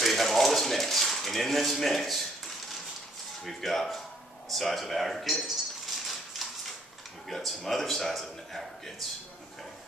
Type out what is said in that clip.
So you have all this mix, and in this mix, we've got the size of aggregate, we've got some other size of aggregates, okay?